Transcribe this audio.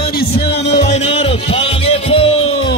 Oni sjevamo ovaj narod, hvala lijepo.